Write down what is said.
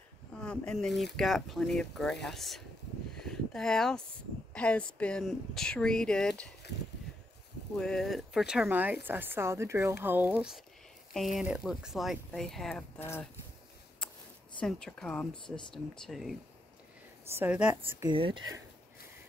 And then you've got plenty of grass. The house has been treated for termites. I saw the drill holes, and it looks like they have the Centracom system too. So that's good.